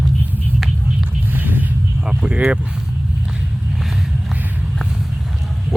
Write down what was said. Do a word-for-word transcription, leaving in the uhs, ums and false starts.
เอาปึ๊บ